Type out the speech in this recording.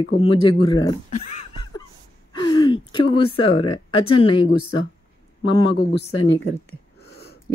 देखो मुझे घूर रहा है। क्यों गुस्सा हो रहा है? अच्छा नहीं गुस्सा, मम्मा को गुस्सा नहीं करते।